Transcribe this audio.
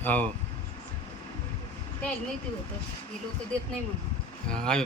हो. त्याला माहिती होतं ही लोक देत नाही म्हणून. हा, आम्ही.